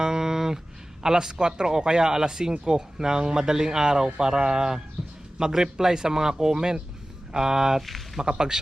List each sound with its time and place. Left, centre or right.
0.0 s a sound: right
1.0 s speech: centre
5.0 s a sound: right
5.4 s a man's voice: centre
7.8 s speech: centre
8.2 s speech: right